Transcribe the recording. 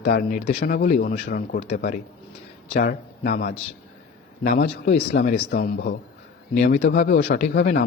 তার নির্দেশনাবলী অনুসরণ করতে পারি। 4. নামাজ। নামাজ হলো ইসলামের স্তম্ভ। নিয়মিতভাবে ও সঠিকভাবে।